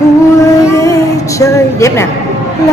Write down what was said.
Trời dép nè.